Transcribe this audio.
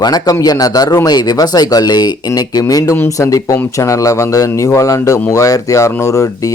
வணக்கம் என தருமை விவசாயிகளே, இன்னைக்கு மீண்டும் சந்திப்போம் சேனலில் வந்து நியூ ஹாலாண்டு 3600.